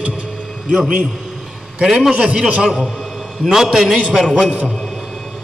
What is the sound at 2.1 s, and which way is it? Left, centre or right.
Speech, right.